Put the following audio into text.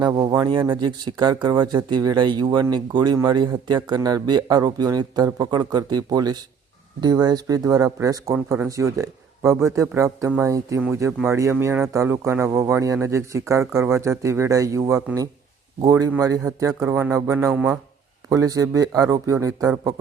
વવાણિયા નજીક શિકાર કરવા જતી વેળાએ યુવાનની ગોળી મારી હત્યા કરનાર બે આરોપીઓની ધરપકડ કરતી પોલીસ. ડીવાયએસપી દ્વારા પ્રેસ કોન્ફરન્સ યોજાઈ. બાબતે પ્રાપ્ત માહિતી મુજબ, માળિયા મિયાણા તાલુકાના વવાણિયા નજીક શિકાર કરવા જતી વેળાએ યુવકની ગોળી મારી હત્યા કરવાના બનાવમાં પોલીસે બે આરોપીઓની ધરપકડ.